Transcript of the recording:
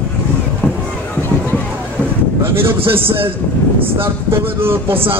Velmi dobře se start povedl posádce.